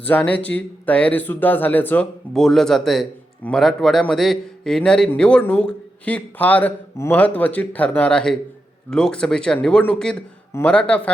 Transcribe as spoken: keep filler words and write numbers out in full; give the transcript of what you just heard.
जाण्याची तयारीसुद्धा झाल्याचं बोललं जात आहे. मराठवाड्यामध्ये येणारी निवडणूक ही फार महत्त्वाची ठरणार आहे. लोकसभेच्या निवडणुकीत मराठा.